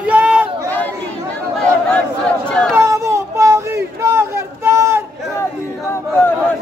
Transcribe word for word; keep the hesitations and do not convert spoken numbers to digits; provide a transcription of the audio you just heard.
ना वो बागी ना गद्दार।